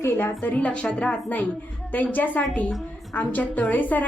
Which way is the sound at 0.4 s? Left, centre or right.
Left.